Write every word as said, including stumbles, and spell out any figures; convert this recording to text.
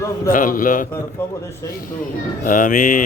আল্লাহ। কবরে শায়িত। আমিন।